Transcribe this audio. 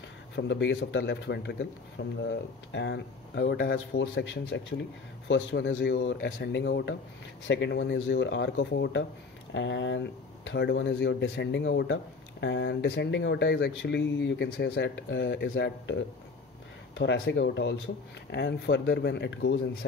From the base of the left ventricle, and aorta has four sections actually. First one is your ascending aorta, second one is your arch of aorta, and third one is your descending aorta. And descending aorta is actually, you can say, is at thoracic aorta also. And further when it goes inside.